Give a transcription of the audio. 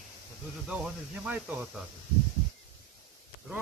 Та дуже довго не знімай того, тата.